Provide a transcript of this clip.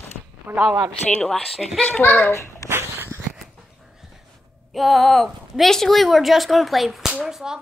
We're not allowed to say the last name. Sporo. Basically, we're just going to play Floor Lava.